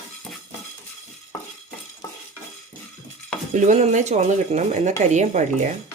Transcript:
ഉലുവ നന്നായി ചുവന്ന് കിട്ടണം, എന്നാൽ കരിയാൻ പാടില്ല.